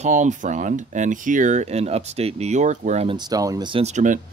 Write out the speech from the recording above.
Palm frond, and here in upstate New York, where I'm installing this instrument,